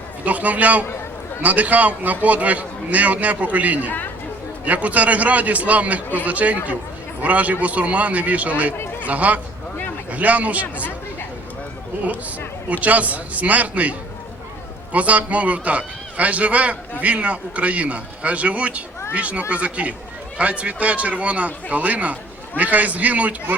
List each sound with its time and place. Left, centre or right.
0.3 s a man's voice: right
12.8 s a man's voice: right
14.9 s speech: right